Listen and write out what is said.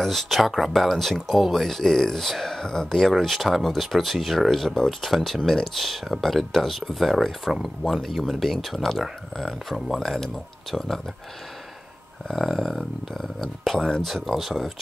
As chakra balancing always is, the average time of this procedure is about 20 minutes, but it does vary from one human being to another and from one animal to another. And plants also have